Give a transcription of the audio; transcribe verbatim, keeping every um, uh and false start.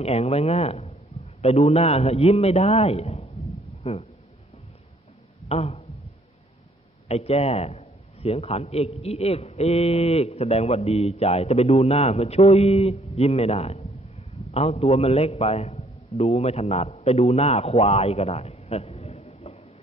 แองไว้ง่า ไปดูหน้าเหอะยิ้มไม่ได้ อ้าว ไอ้แจ้เสียงขันเอกอีเอกเอกแสดงว่าดีใจแต่ไปดูหน้ามันช่วยยิ้มไม่ได้ เอาตัวมันเล็กไปดูไม่ถนัดไปดูหน้าควายก็ได้